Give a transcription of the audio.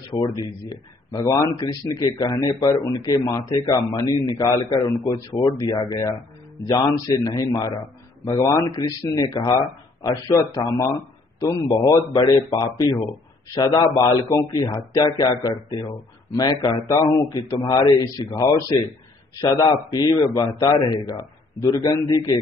छोड़ दीजिए। भगवान कृष्ण के कहने पर उनके माथे का मणि निकालकर उनको छोड़ दिया गया, जान से नहीं मारा। भगवान कृष्ण ने कहा, अश्वत्थामा, तुम बहुत बड़े पापी हो, सदा बालकों की हत्या क्या करते हो। मैं कहता हूँ कि तुम्हारे इस घाव से सदा पीव बहता रहेगा, दुर्गंधि के।